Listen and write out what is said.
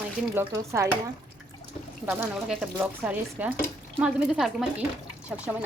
অনেকদিন ব্লগ টলগ ছাড়ি না, বাবা না একটা ব্লগ ছাড়ি আজকে, মাঝে মাঝে ছাড়বো আর কি, সবসময়।